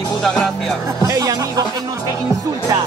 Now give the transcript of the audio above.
Puta gracia. Ey, amigo, él no te insulta.